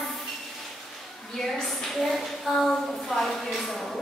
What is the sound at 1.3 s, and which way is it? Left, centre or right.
A woman's voice, centre.